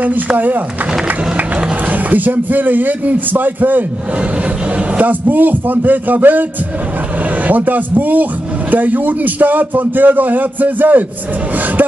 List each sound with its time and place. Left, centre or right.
1.9 s speech: right
4.9 s speech: right
7.4 s speech: right